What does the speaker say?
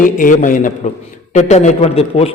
ఏమైనప్పుడు TET అనేటువంటిది post.